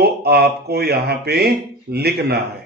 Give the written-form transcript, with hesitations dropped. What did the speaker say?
आपको यहां पे लिखना है।